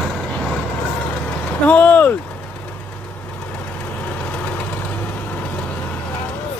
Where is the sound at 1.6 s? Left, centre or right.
Left.